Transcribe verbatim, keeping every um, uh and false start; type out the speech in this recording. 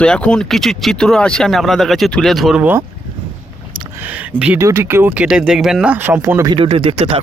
তো এখন কিছু চিত্র আছে, আমি আপনাদের কাছে তুলে ধরবো। ভিডিওটি কেউ কেটে দেখবেন না, সম্পূর্ণ ভিডিওটি দেখতে থাকুন।